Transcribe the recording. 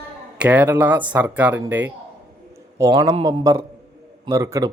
കേരള സർക്കാരിന്റെ ഓണം ബമ്പർ നറുക്കെടുപ്പ്.